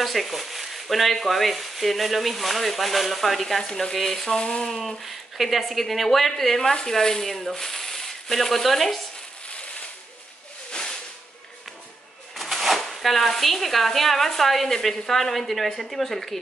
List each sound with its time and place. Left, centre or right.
0.0 s speech: centre
4.8 s speech: centre
10.8 s a sound: left
12.4 s speech: centre